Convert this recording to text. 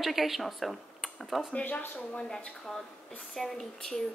Educational, so that's awesome. There's also one that's called the 72.